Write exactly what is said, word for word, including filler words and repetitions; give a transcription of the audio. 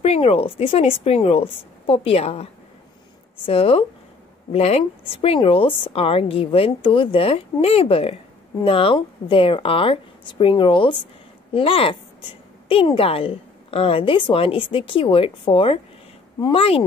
Spring rolls. This one is spring rolls. Popia. So, blank spring rolls are given to the neighbor. Now, there are spring rolls left. Tinggal. Ah, this one is the keyword for minus.